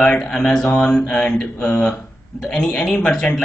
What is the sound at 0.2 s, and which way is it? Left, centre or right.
Speech, centre.